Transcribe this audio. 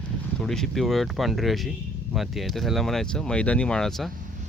थोडीशी पिवळट पांढरी अशी माती आहे. तर ह्याला म्हणायचं मैदानी माळाचा.